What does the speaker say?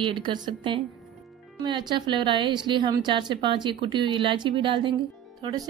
Add कर सकते हैं। में अच्छा फ्लेवर आए इसलिए हम 4 से 5 ये कुटी हुई इलायची भी डाल देंगे। थोड़े से।